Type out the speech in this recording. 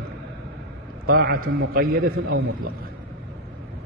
طاعة مقيدة أو مطلقة.